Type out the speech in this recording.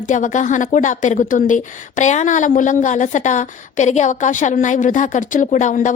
అవగాహన కూడా పెరుగుతుంది. ప్రయాణాల మూలంగా అలసట పెరిగే అవకాశాలున్నాయి. వృధా ఖర్చులు కూడా ఉండవచ్చు.